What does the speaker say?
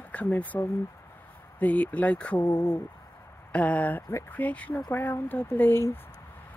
Coming from the local recreational ground, I believe.